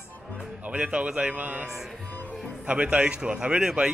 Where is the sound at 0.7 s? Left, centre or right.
Right.